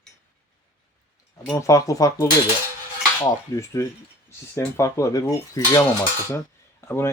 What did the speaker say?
Bunun farklı farklı oluyor. Altlı üstü sistemi farklı olabilir. Bu Fujiyama markasının. Bunu